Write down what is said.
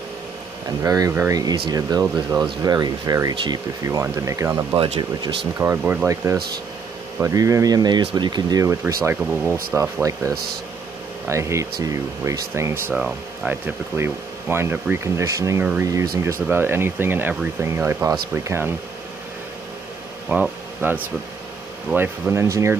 And very, very easy to build, as well as very, very cheap if you wanted to make it on a budget with just some cardboard like this. But you're going to be amazed what you can do with recyclable stuff like this. I hate to waste things, so I typically wind up reconditioning or reusing just about anything and everything that I possibly can. Well, that's what the life of an engineer.